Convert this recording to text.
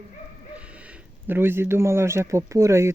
Друзі, думала, вже попораю.